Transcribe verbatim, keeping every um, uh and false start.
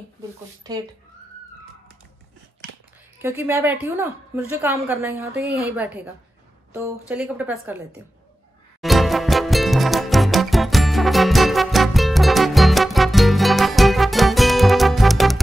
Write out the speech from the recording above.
बिल्कुल ठेठ, क्योंकि मैं बैठी हूँ ना, मुझे काम करना है यहाँ, तो ये यहीं बैठेगा। तो चलिए कपड़े प्रेस कर लेती हूँ।